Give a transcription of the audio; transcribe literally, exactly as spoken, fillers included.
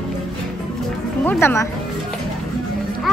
Burada mı?